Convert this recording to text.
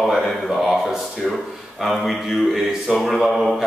That into the office too. We do a silver level.